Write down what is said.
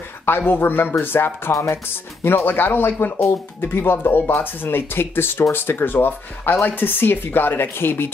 I will remember Zap Comics. You know, like, I don't like when the people have the old boxes and they take the store stickers off. I like to see if you got it at KB.